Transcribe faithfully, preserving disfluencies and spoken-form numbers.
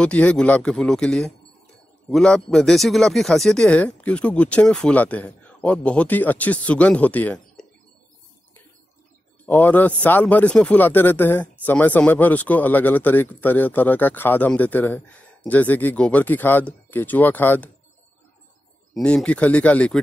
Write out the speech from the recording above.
होती है गुलाब के फूलों के लिए। गुलाब, देसी गुलाब की खासियत यह है कि उसको गुच्छे में फूल आते हैं और बहुत ही अच्छी सुगंध होती है और साल भर इसमें फूल आते रहते हैं। समय समय पर उसको अलग अलग तरह तरह तरह का खाद हम देते रहे, जैसे कि गोबर की खाद, केचुआ खाद, नीम की खली का लिक्विड।